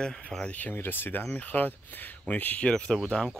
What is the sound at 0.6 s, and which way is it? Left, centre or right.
Speech, left.